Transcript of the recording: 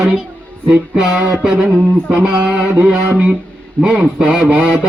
सिक्खापदं समादियामि। मुसावादा।